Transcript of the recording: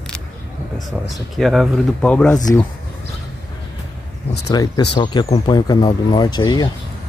Pessoal, essa aqui é a árvore do pau-brasil. Mostrar aí, pessoal que acompanha o canal do Norte aí, ó.